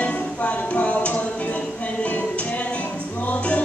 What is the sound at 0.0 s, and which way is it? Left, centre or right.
Music, left.